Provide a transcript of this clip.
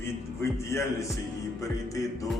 Вид діяльності і перейти до